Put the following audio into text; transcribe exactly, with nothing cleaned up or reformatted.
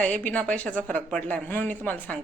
आहे, बिना पैशाचा फरक पडला आहे, म्हणून मी तुम्हाला सांगते.